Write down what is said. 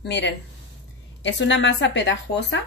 Miren, es una masa pegajosa.